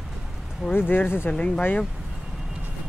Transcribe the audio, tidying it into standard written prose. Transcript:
थोड़ी देर से चलेंगे भाई अब।